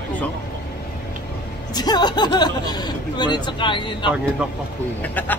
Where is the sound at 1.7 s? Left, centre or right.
Centre.